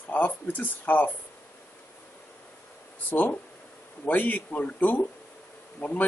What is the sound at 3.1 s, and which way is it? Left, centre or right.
Speech, left.